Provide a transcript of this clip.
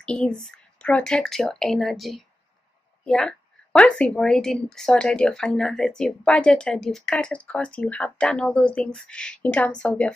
Is protect your energy. Yeah. Once you've already sorted your finances, you've budgeted, you've cut costs, you have done all those things in terms of your